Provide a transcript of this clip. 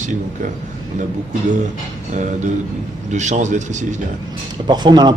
Donc on a beaucoup de chance d'être ici, je dirais. Parfois, on a